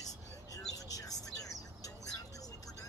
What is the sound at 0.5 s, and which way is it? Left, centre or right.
Vehicle, left.